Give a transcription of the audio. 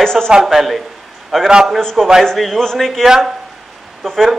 250 साल पहले। अगर आपने उसको वाइजली यूज नहीं किया तो फिर।